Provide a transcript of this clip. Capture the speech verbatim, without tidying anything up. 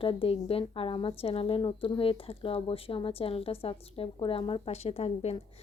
দেখবেন। আর আমার চ্যানেলে নতুন হয়ে থাকলে অবশ্যই আমার চ্যানেলটা সাবস্ক্রাইব করে আমার পাশে থাকবেন।